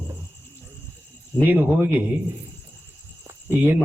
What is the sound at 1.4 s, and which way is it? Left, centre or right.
Speech, right.